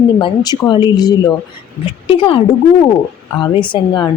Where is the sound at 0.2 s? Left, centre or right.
Centre.